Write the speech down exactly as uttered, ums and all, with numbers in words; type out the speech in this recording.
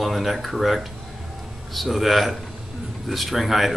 On the neck correct so that the string height.